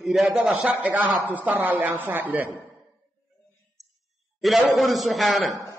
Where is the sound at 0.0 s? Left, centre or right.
Centre.